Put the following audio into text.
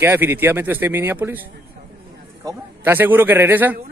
¿Queda definitivamente usted en Minneapolis? ¿Cómo? ¿Está seguro que regresa?